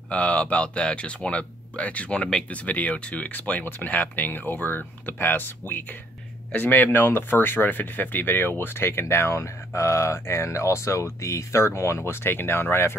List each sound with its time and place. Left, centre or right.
0.1 s speech: centre; by 12.9 s left